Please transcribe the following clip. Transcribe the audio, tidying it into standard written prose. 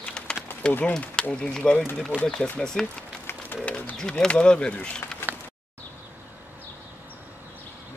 Oduncuların gidip orada kesmesi Cudi'ye zarar veriyor.